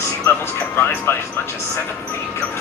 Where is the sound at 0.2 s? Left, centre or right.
Left.